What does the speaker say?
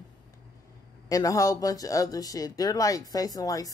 And a whole bunch of other shit. They're like facing like